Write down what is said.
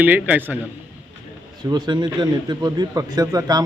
काय सांगाल? शिवसेनेच्या नेतेपदी पक्षाचं काम.